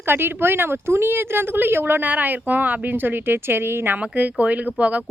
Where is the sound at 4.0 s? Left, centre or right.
Right.